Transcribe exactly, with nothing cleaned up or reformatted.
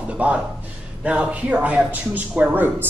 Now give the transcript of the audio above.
The bottom. Now here I have two square roots.